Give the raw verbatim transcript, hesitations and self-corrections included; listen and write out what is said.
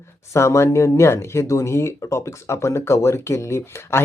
सामान्य ज्ञान हे दोन्ही टॉपिक्स आपण कवर केलेले आहे.